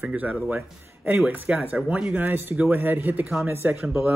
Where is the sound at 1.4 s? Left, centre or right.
Centre.